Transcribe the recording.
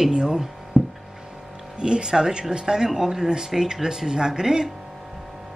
I sada ću da stavim ovde na sveću da se zagreje.